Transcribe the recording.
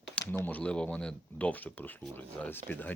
Ну, можливо, вони довше прослужать. Зараз підганяю.